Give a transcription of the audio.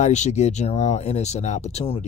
Somebody should give Jaron Ennis an opportunity.